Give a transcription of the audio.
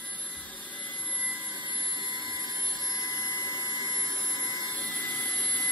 (no speech)